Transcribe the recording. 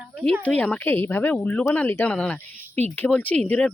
কি তুই আমাকে এইভাবে উল্লু বানালি? দাঁড়া দাঁড়া, পিগকে বলছি ইঁদুরের।